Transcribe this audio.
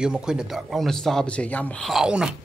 ꯃꯈꯣꯏꯅ ꯗꯛ ꯂꯥꯎꯅ ꯆꯥꯕꯁꯦ ꯌꯥꯝ ꯍꯥꯎꯅ꯫